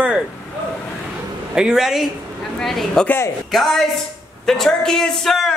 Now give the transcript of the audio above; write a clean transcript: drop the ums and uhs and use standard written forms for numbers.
Bird. Are you ready? I'm ready. Okay. Guys, the turkey is served.